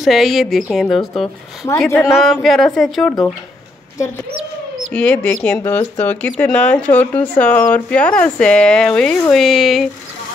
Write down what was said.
है। ये देखें दोस्तों, कितना प्यारा सा, छोड़ दो। ये देखें दोस्तों, कितना छोटू सा और प्यारा सा है। वही हुई।